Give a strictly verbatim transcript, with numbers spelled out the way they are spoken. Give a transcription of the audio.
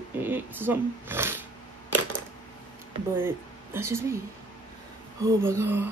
Or something. But that's just me. Oh my god.